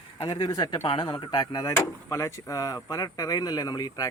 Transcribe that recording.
അങ്ങനത്തെ ഒരു സെറ്റപ്പാണ് നമുക്ക് ട്രാക്കിന്. അതായത് പല ടെറൈനല്ലേ നമ്മൾ ഈ ട്രാക്ക്.